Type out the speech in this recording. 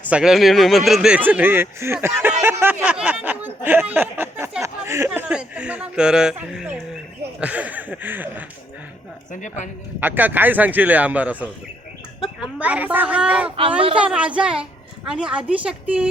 सगळ्यांनी निमंत्रण द्यायचं नाही. तर अक्का, काय सांगशील या आंबा रसाबद्दल? आंबा हा फळांचा राजा आहे आणि आदिशक्ती.